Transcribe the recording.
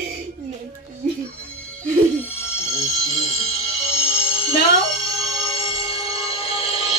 No.